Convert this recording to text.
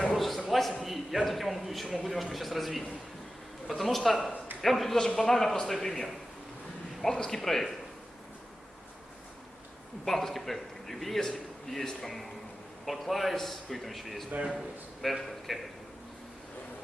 Полностью согласен, и я эту тему еще могу немножко сейчас развить. Потому что я вам приведу даже банально простой пример. Банковский проект. Банковский проект. Там UBS есть, там Barclays, какой там еще есть? Barclays Capital.